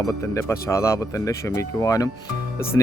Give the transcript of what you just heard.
പശ്ചാത്താപത്തിന്റെ, ക്ഷമിക്കുവാനും.